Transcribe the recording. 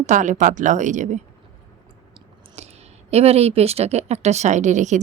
তাহলে পাতলা হয়ে যাবে। এবার এই পেস্টটাকে একটা সাইডে রেখে।